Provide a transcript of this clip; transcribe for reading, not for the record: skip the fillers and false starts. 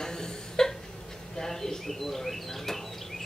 That is the word now.